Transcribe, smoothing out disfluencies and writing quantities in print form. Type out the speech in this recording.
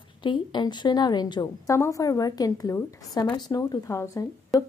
Tea and Shiina Rinjo. Some of her work include Summer Snow 2000, Look.